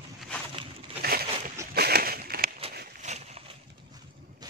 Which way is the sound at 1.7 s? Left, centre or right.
Right.